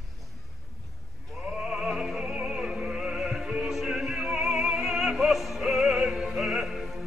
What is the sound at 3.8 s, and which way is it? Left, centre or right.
Opera, centre.